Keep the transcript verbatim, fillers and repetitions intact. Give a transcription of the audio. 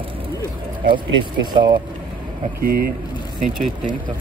É os preços, pessoal, ó. Aqui cento e oitenta, ó.